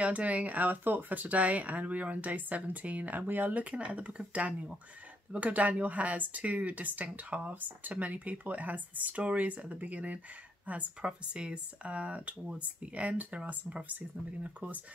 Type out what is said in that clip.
We are doing our thought for today, and we are on day 17, and we are looking at the book of Daniel. The book of Daniel has two distinct halves. To many people, it has the stories at the beginning, it has prophecies towards the end. There are some prophecies in the beginning, of course.